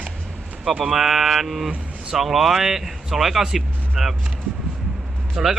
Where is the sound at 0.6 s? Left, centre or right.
Centre.